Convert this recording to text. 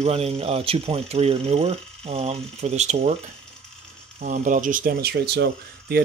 Running 2.3 or newer for this to work, but I'll just demonstrate. So the